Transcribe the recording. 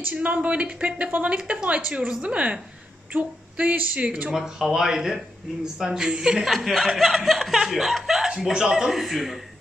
İçinden böyle pipetle falan ilk defa içiyoruz, değil mi? Çok değişik. Çok Irmak Hawaii'de Hindistan cevizini içiyor. Şimdi boşaltalım mı suyunu?